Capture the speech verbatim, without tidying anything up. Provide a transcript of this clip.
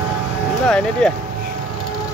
Nah, ini dia.